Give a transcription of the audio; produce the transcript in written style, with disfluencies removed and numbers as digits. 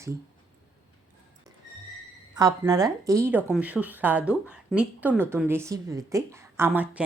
আপনারা এই রকম সুস্বাদু নিত্য নতুন রেসিপি পেতে আমার।